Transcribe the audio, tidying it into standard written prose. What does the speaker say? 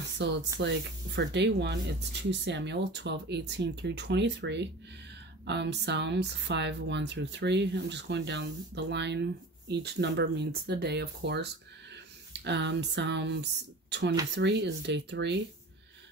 So it's like for day one, it's 2 Samuel 12:18 through 23. Psalms 5:1 through 3. I'm just going down the line. Each number means the day, of course. Psalms 23 is day 3.